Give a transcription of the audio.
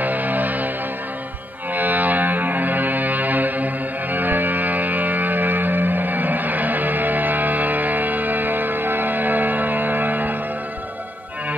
(no speech)